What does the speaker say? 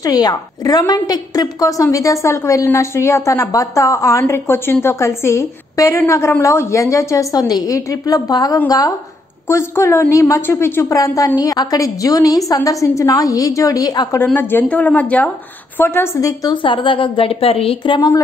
Shriya romantic trip కోసం విదేశాలకు వెళ్లిన శ్రియా తన భర్త ఆండ్రీ కొచ్చిన్తో కలిసి పెరు నగరంలో ఎంజాయ్ చేస్తోంది. ఈ ట్రిప్ లో భాగంగా కుజ్కోలోని మచ్చు పిచ్చు ప్రాంతాన్ని, అక్కడి జూని సందర్శించిన ఈ జోడీ అక్కడున్న జంతువుల మధ్య ఫొటోస్ దిగుతూ సరదాగా గడిపారు. ఈ క్రమంలో